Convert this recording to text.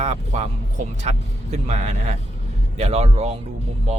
าพความคมชัดขึ้นมานะฮะ เดี๋ยวเราลองดูมุมมอง